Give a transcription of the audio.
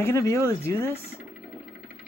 I gonna be able to do this?